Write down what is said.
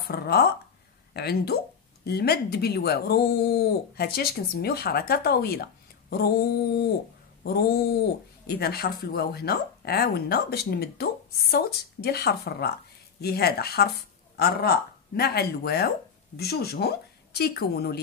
الراء عنده المد بالواو، رو. هادشي اش كنسميو حركة طويلة، رو رو. إذا حرف الواو هنا عاوننا باش نمدو الصوت ديال حرف الراء، لهذا حرف الراء مع الواو بجوجهم تيكونوا.